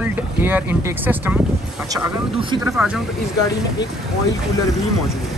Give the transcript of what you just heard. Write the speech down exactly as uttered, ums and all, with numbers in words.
Air intake system. अच्छा, अगर मैं दूसरी तरफ आ जाऊँ तो इस गाड़ी में एक ऑयल कूलर भी मौजूद है।